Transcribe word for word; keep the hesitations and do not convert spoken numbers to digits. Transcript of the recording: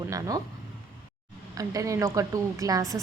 ఉన్నాను. అంటే నేను ఒక టూ గ్లాసెస్.